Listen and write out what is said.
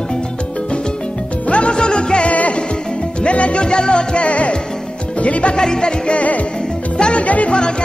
Fulamusolu kɛ, Nɛnɛ Jalo kɛ, Jeli Bakari terikɛ, Sanu Jabi kɔrɔkɛ.